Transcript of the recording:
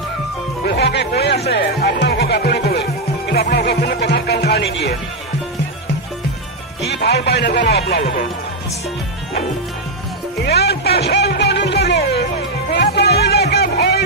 ঘোষকে কৈ আছে আপোনালোকক আঁতৰিবলৈ, কিন্তু আপোনালোকে কোনো কথাত কাণ সাৰ নিদিয়ে। কি ভাল পায় নাজানো আপোনালোকৰ। ইয়াৰ পাছৰ পৰ্যন্ত সকলোলৈকে ভয়।